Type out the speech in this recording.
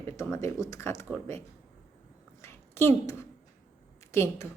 তোমাদের উৎখাত করবে। কিন্তু কিন্তু।